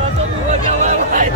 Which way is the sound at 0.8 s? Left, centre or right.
Right.